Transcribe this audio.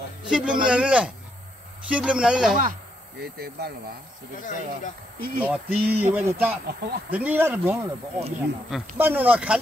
စံးဘျုးမနုၤလဲၣ်, စံးဘျုးမနုၤလဲၣ်. လီၤတံၢ်ဝဲန့ၣ်တၢ်, တနံၣ်ဘၣ်တဘျီလၢပအီၣ်မ့ၢ်နီၤ, ဘၣ်နီၤနီၤခး